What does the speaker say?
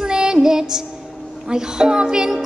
Linnet, I hofyn.